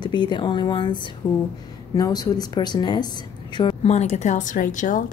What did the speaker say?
To be the only ones who knows who this person is. Sure. Monica tells Rachel.